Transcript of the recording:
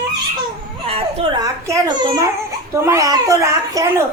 এত রাগ কেন তোমার? তোমার এত রাগ কেন?